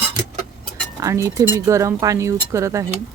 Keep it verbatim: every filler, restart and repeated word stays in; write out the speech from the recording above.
आणि इथे मी गरम पाणी यूज करत आहे.